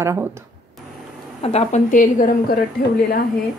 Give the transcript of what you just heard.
आहोत. आता आपण तेल गरम करत ठेवलेलं आहे.